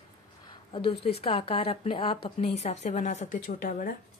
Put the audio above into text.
और दोस्तों इसका आकार आप अपने हिसाब से बना सकते हैं, छोटा बड़ा।